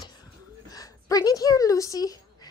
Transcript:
Bring it here, Lucy.